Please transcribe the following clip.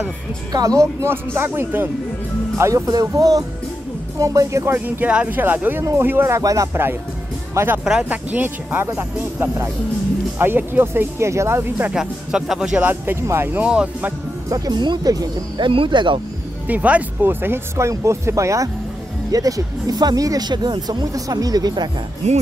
Um calor, nossa, não tá aguentando. Aí eu falei, eu vou tomar um banho aqui com Corguinho, que é água gelada. Eu ia no Rio Araguaia na praia, mas a praia tá quente, a água tá quente da praia. Aí aqui eu sei que é gelado, eu vim pra cá. Só que tava gelado até demais. Nossa, mas só que é muita gente, é muito legal. Tem vários postos, a gente escolhe um posto pra você banhar e é desse jeito. E família chegando, são muitas famílias que vêm pra cá.